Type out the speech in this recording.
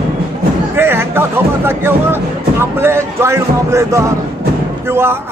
ते हेंकां खबर ना किंवा आपले जॉयंट मामलेदार किंवा.